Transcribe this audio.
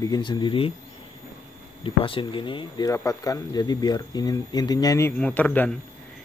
Bikin sendiri, dipasin gini, dirapatkan, jadi biar ini intinya ini muter dan.